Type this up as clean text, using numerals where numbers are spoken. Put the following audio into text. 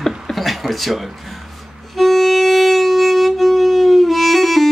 Wat sjovt.